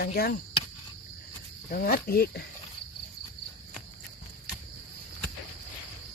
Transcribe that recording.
ยัง เดี๋ยวงัดอีก